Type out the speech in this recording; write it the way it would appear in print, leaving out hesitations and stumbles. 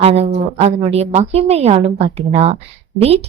அதனுடைய மகிமையாலும் பார்த்தீங்கன்னா வீட்டில்.